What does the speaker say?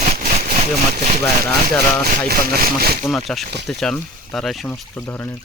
প্রিয় মাছ চাষি ভাইয়েরা, যারা থাই পাঙ্গাস মাছের পোনা চাষ করতে চান তারা এই সমস্ত ধরনের।